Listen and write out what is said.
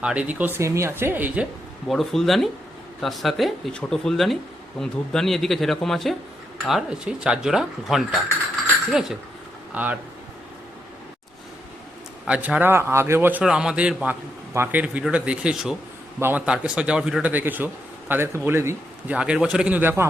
আর এদিকেও সেমই আছে, এই যে বড় ফুলদানি, তার সাথে এই ছোট ফুলদানি এবং ধূপদানি এদিকে যেরকম আছে, আর সেই চার জোড়া ঘন্টা, ঠিক আছে। আর আর যারা আগের বছর আমাদের বাঁকের ভিডিওটা দেখেছো বা আমার তারকেশ্বর যাওয়ার ভিডিওটা দেখেছো, তাদেরকে বলে দিই যে আগের বছরে কিন্তু দেখো।